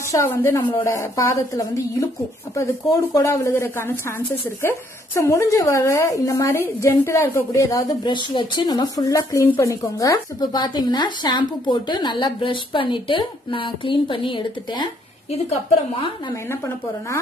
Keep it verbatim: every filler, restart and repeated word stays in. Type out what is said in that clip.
வந்து நம்மளோட பாதத்துல வந்து இழுக்கும். அப்ப அது கோடு கோடா விழுகிறதுக்கான சான்சஸ் இருக்கு. சோ முடிஞ்ச வர இந்த மாதிரி ஜென்டிலா இருக்கக்கூடிய ஏதாவது பிரஷ் வச்சு நம்ம ஃபுல்லா கிளீன் பண்ணிக்கோங்க. இப்ப பாத்தீங்கன்னா ஷாம்பு போட்டு நல்லா பிரஷ் பண்ணிட்டு நான் கிளீன் பண்ணி எடுத்துட்டேன். இதுக்கப்புறமா நம்ம என்ன பண்ண போறோம்னா,